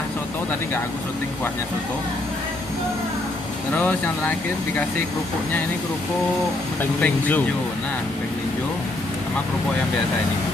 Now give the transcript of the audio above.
Soto tadi nggak aku syuting kuahnya soto. Terus yang terakhir dikasih kerupuknya, ini kerupuk emping melinjo. Nah, emping melinjo sama kerupuk yang biasa ini.